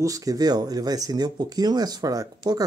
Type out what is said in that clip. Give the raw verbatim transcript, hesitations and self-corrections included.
Luz, quer ver? Ó, ele vai acender um pouquinho mais fraco, pouca.